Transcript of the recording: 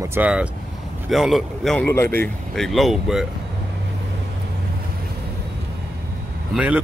My tires, they don't look like they low, but I mean, it look